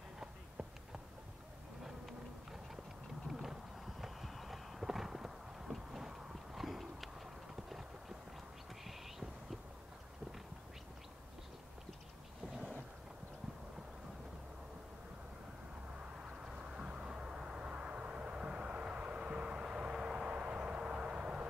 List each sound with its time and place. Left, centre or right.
1.9 s insect: centre
3.3 s clip-clop: centre
8.8 s a sound: centre
16.0 s vehicle: centre